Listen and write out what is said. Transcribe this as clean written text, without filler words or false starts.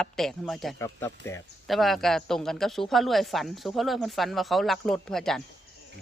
บแตกแม่นบ่อาจารย์ ครับ ตับแตก แต่ว่าก็ตรงกันกับสุภารวยฝัน สุภารวยเพิ่นฝันว่าเขาลักรถพระอาจารย์